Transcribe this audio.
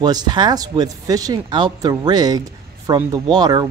Was tasked with fishing out the rig from the water.